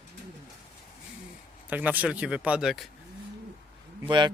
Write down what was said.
Tak na wszelki wypadek. Bo jak